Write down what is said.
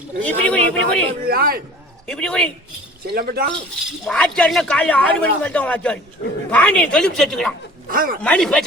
இப்படி குறி, இப்படி குறி, இப்படி குறி. செல்லப்பட்டான். வாச்சாருன்னா காலையில 6 மணிக்கு மேல தான் வாச்சாரு. பாண்டியன் சொல்லி சேர்த்துக்கலாம். மணி.